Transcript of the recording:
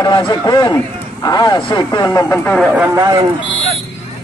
Dengan Sikun. Sikun membentur pemain.